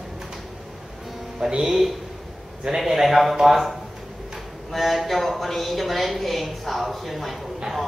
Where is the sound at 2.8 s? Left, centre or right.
Centre.